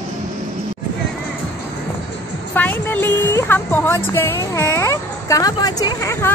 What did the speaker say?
Finally हम पहुंच गए हैं। कहाँ पहुंचे हैं?